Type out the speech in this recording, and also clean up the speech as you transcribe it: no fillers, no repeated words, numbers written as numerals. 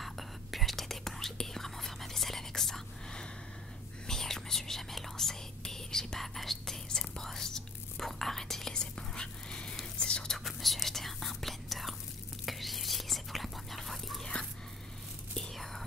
Pu acheter d'éponges et vraiment faire ma vaisselle avec ça. Mais je me suis jamais lancée et j'ai pas acheté cette brosse pour arrêter les éponges. C'est surtout que je me suis acheté un blender que j'ai utilisé pour la première fois hier. Et.